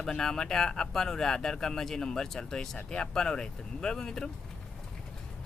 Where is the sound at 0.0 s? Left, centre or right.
Centre.